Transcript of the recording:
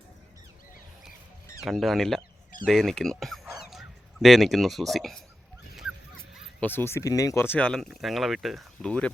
കണ്ടു കാണില്ല. ദേ നിൽക്കുന്നു, ദേ നിൽക്കുന്നു സൂസി. അപ്പോൾ സൂസി പിന്നെയും കുറച്ച് കാലം ഞങ്ങളെ വിട്ട് ദൂരെ.